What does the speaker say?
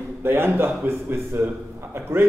They end up with a great